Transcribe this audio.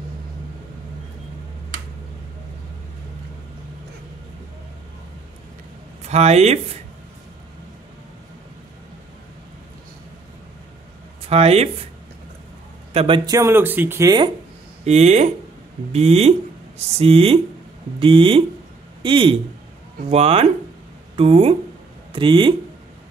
5 5। तो बच्चों हम लोग सीखे A B C D E 1 2 3।